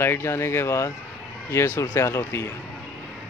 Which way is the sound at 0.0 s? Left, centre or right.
Left.